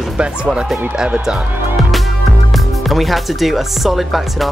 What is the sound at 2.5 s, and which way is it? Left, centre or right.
Speech, centre.